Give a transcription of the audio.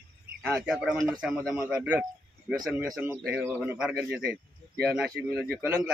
हां, त्याचप्रमाणे समाजाचा ड्रग्ज व्यसनमुक्त हे होणं फार गरजेचं आहे. या नाशिक जे कलंक.